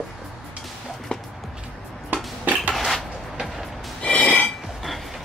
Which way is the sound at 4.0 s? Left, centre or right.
Left.